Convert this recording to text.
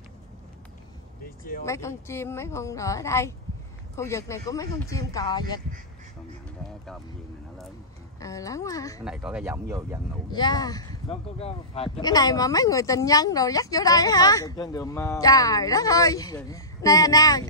Mấy con chim, mấy con ở đây. Khu vực này của mấy con chim cò vịt. Công nhận cái công viên này nó lớn. À, lớn quá hả? Cái này có cái võng vô dân ngủ. Yeah. Nó có cái phạt. Cái này mà mấy người tình nhân rồi dắt vô đây hả? Trên đường. Trời đất ơi. Nè nè.